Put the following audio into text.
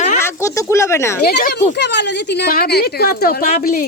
ভাগ করতে কুলাবে না। মুখে বলো যে 3000 টাকা। পাবলিক কত পাবলিক?